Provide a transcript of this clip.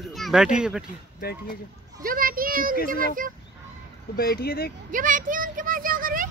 बैठिए बैठिए बैठिए, जो बैठी है उनके पास जाओ। तो बैठिए देख, जो बैठी है उनके पास जाओ।